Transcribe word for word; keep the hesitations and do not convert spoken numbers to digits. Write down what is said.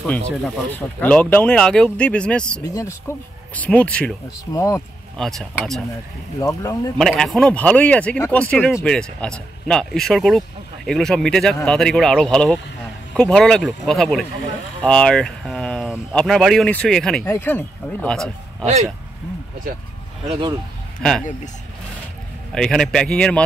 করছে নেপাল সরকার। লকডাউনের আগে অবধি বিজনেস বিজনেস খুব স্মুথ ছিল। স্মুথ। আচ্ছা আচ্ছা, মানে আর কি লকডাউনের পরে মানে এখনও ভালোই আছে, কিন্তু কস্টিংটা একটু এখন চলছে। বেড়েছে। আচ্ছা, না ঈশ্বর করুক এগুলো সব মিটে যাক, তাড়াতাড়ি করে আরও ভালো হোক। হ্যাঁ খুব ভালো লাগলো কথা বলে। আর আপনার বাড়িও নিশ্চয়ই এখানেই? হ্যাঁ, এখানে আমি আচ্ছা লোকাল। আচ্ছা আচ্ছা, এটা ধরুন। হ্যাঁ, আগে বেশি। আর এখানে প্যাকিংয়ের।